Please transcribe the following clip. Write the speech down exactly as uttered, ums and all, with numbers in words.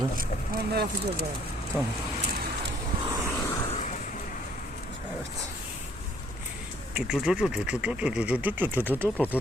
Onu da yapacağız abi. Tamam. Evet.